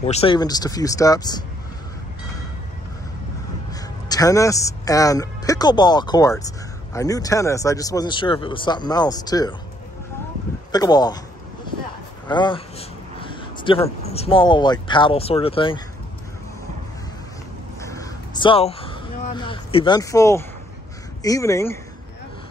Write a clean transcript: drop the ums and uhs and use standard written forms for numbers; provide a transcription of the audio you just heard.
We're saving just a few steps. Tennis and pickleball courts. I knew tennis, I just wasn't sure if it was something else too. Pickleball. What's that? It's different, small little like paddle sort of thing. So, No, I'm not. eventful evening. Yeah.